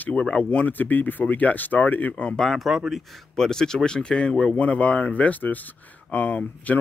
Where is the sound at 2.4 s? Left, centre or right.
Centre; by 6.8 s left.